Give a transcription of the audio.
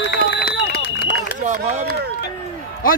Nice job, Hobby.